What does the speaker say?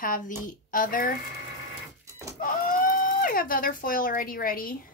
Have the other, oh, I have the other foil already ready.